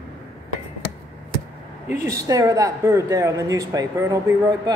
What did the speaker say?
You just stare at that bird there on the newspaper and I'll be right back.